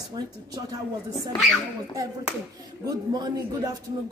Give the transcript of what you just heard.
Went to church, how was the service, and how was everything? Good morning, good afternoon.